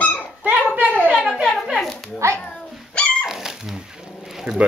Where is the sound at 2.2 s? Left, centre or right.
Right.